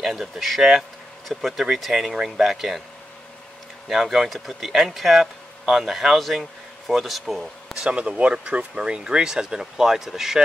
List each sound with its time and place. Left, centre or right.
0.0 s speech: centre
3.9 s speech: centre
7.8 s speech: centre
8.7 s speech: centre